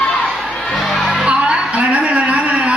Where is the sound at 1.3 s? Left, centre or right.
Centre.